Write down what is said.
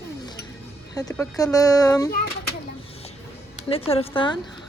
Hadi bakalım. Gel bakalım. Ne taraftan?